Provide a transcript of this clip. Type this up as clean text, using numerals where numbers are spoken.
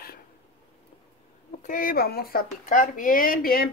Ok, vamos a picar bien, bien.